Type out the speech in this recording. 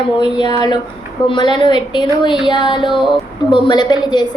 ఉయ్యాలో, బొమ్మలను పెట్టిను ఉయ్యాలో, బొమ్మల పెళ్లి చేసే.